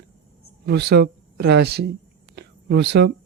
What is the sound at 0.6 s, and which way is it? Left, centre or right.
Speech, right.